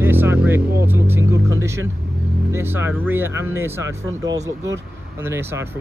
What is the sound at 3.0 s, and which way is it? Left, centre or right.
Speech, centre.